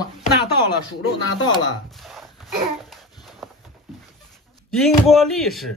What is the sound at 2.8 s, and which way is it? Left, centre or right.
Babbling, centre.